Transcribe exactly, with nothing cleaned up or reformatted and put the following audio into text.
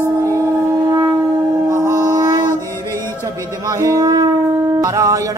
महादेवै च विद्महे Narayan.